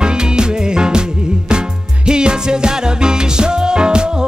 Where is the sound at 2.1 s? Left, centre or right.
Right.